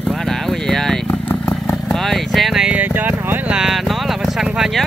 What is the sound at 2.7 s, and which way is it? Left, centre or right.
Speech, right.